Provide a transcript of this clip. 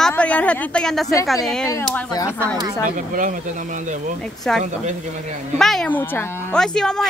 Ah, pero ya un ratito ya anda cerca de él. Se hace la víctima. No, pero me estoy enamorando de vos. Exacto. Tantas veces que me regañé. Vaya, mucha. Hoy sí vamos a